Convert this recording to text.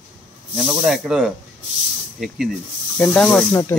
నిన్న కూడా ఎక్కడో ఎక్కింది ఇది. పెంటాంగ్ వస్తున్నట్టు.